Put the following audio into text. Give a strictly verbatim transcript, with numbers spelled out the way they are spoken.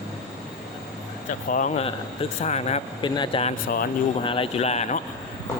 เจ้าของอ่ะตึกสร้างนะครับ เป็นอาจารย์สอนอยู่มหาลัยจุฬาเนาะ